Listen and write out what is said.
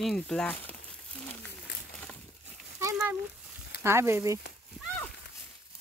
Green, black. Hi, Mommy. Hi, baby.